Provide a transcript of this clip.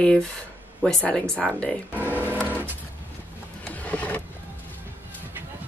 We're selling Sandy.